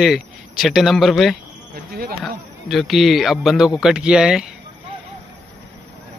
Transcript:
छठे नंबर पे, जो कि अब बंदों को कट किया है।